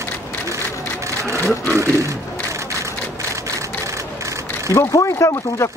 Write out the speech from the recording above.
이번 포인트 한번 동작.